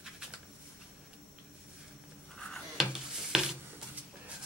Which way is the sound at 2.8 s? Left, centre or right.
Centre.